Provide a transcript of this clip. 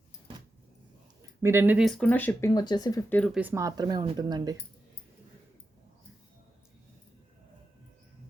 మీరు ఎన్ని తీసుకున్నా షిప్పింగ్ వచ్చేసి 50 రూపీస్ మాత్రమే ఉంటుందండి.